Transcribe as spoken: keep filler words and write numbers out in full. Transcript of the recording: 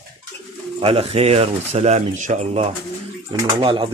على خير والسلام إن شاء الله، لأنه والله العظيم.